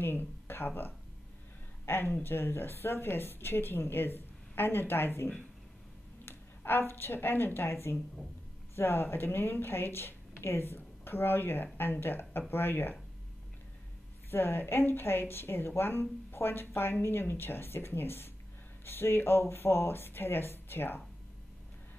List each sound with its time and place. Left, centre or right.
0.0 s speech: left
14.3 s speech: left